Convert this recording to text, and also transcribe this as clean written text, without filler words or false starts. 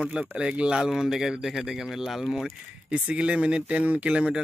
मतलब एक लाल मंदिर का भी देखा देगा मैं लाल मोड़। इसी के लिए मैंने 10 किलोमीटर।